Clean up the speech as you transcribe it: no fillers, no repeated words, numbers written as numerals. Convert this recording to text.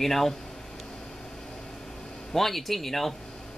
You know. We're on your team, you know.